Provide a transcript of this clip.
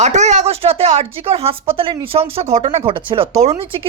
8ই August রাতে আরজিকর হাসপাতালে নৃশংস ঘটনা ঘটেছিল। তরুণী।